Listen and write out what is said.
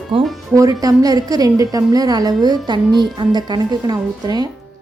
ஒரு டம்ளருக்கு 2 டம்ளர் அளவு தண்ணி அந்த கணக்குக்கு நான் ஊற்றுறேன்.